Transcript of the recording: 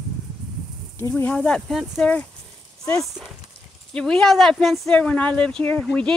Did we have that fence there? Sis, did we have that fence there when I lived here? We did.